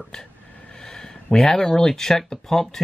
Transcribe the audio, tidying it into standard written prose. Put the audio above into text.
We haven't really checked the pump too